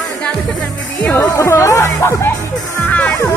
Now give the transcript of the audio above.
Gago ko sa video.